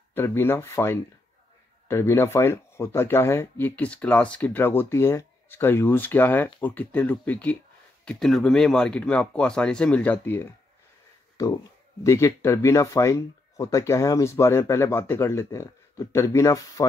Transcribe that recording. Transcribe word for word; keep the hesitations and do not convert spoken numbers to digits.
टर्बिनाफाइन। टर्बिनाफाइन होता क्या है, ये किस क्लास की ड्रग होती है, इसका यूज़ क्या है और कितने रुपए की कितने रुपए में ये मार्केट में आपको आसानी से मिल जाती है। तो देखिए, टर्बिनाफाइन होता क्या है, हम इस बारे में पहले बातें कर लेते हैं। तो टर्बिनाफाइन।